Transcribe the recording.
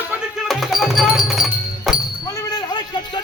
கொலுவினில் அழைக்க.